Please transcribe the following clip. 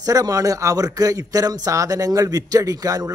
അവസരമാണ് അവർക്ക് ഇത്തരം സാധനങ്ങൾ വിറ്റഴിക്കാനുള്ള.